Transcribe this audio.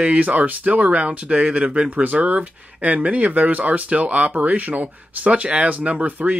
Are still around today that have been preserved, and many of those are still operational, such as number 3.